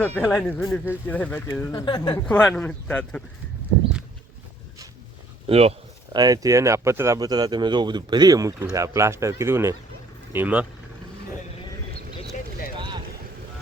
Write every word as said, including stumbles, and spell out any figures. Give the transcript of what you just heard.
પેલાની જૂની ફિરકી રહી, બાકી મૂકવાનું નથી થતું. જો અહીંથી એને આ પતરા બતરા તમે જો બધું ભરી મૂક્યું છે, આ પ્લાસ્ટર કર્યું ને એમાં.